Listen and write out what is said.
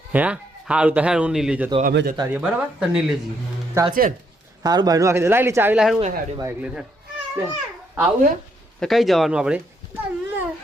હે, સારું તો હેડ, હું નહીં લઈ જતો, અમે જતા રહીએ, બરાબર? તને નહીં લઈ જઈએ, ચાલશે ને? સારું, બાયનું આખી દે. લાઈ લી ચાવી, લાય, હું હેડે બાઈક લઈને હેડ. લે, આવું હે તો કઈ જવાનું આપણે?